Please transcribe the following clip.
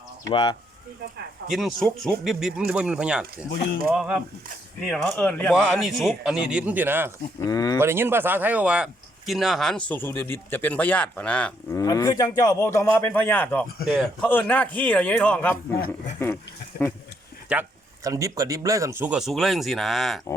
ว่า กินสุกสุกดิบดิบมันจะบ่เป็นพยาธิ บ่ครับ นี่แหละเขาเอิ้นเรียก บ่อันนี้สุกอันนี้ดิบมันตินะ พอได้ยินภาษาไทยว่า กินอาหารสุกๆดิบๆจะเป็นพยาธิปะนะ มันคือจังเจ้าบ่ต้องมาเป็นพยาธิดอก เด้ เขาเอิ้นหน้าขี้อะไรอยู่ในท้องครับ จักคันดิบก็ดิบเลยคันสุกก็สุกเลยจังซี่นะ